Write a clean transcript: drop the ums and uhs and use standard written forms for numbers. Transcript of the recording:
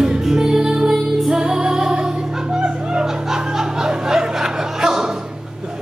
Middle of winter. Help!